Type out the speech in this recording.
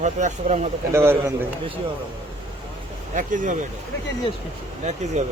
হয়তো 100 গ্রাম হয়তো। এটা বাইর করেন দেখি। বেশি হবে, 1 কেজি হবে এটা। এটা কেজি আসবে। 1 কেজি হবে।